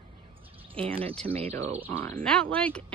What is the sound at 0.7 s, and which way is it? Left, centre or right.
Speech, right.